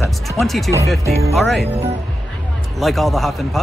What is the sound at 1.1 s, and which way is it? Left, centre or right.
Speech, right.